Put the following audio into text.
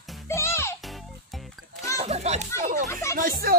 Three! Nice! Nice!